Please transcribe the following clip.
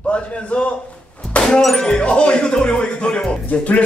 빠지면서 그렇죠. 이것도 어려워, 이것도 어려워. 이제 돌려.